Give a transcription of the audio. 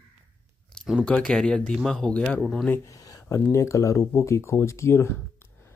उनका कैरियर धीमा हो गया और उन्होंने अन्य कला रूपों की खोज की और।